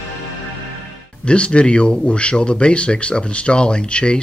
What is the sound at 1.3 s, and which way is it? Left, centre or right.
Speech, left.